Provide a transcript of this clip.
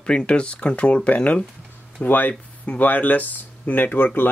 Printer's control panel, wireless network.